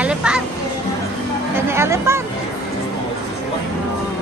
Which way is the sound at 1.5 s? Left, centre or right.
Centre.